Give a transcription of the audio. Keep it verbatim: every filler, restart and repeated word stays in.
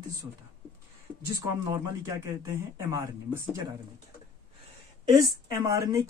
होता है, जिसको हम नॉर्मली क्या कहते हैं, M R N A, messenger R N A कहते हैं। इस एमआरएनए।